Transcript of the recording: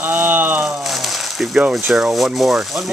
Keep going, Cheryl. One more.